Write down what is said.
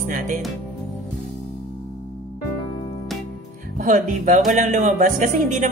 Natin. Oh, di ba? Walang lumabas kasi hindi naman.